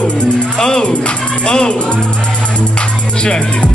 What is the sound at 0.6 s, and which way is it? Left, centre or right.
Music, centre.